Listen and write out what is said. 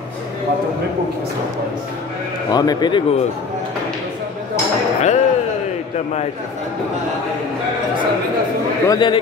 Bateu bem pouquinho esse rapaz. Homem é perigoso. Eita, mas quando ele